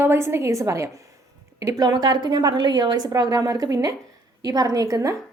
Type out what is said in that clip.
വൈസിന്റെ case പറയാം. ഡിപ്ലോമക്കാർക്ക് ഞാൻ പറഞ്ഞല്ലോ ഇയർ വൈസ് പ്രോഗ്രാമുകാർക്ക് പിന്നെ ഈ പറഞ്ഞേക്കുന്ന.